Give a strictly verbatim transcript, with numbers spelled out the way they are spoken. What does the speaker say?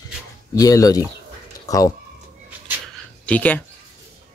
ये लो जी, खाओ, ठीक है।